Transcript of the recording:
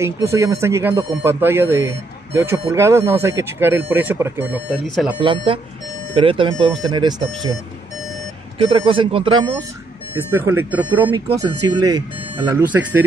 E incluso ya me están llegando con pantalla de 8 pulgadas. Nada más hay que checar el precio para que me lo actualice la planta. Pero ya también podemos tener esta opción. ¿Qué otra cosa encontramos? Espejo electrocrómico, sensible a la luz exterior.